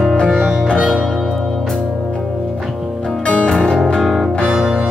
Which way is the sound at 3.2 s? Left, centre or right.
Left.